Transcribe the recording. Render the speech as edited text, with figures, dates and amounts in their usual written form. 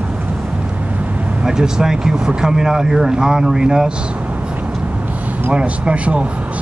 I just thank you for coming out here and honoring us. What a special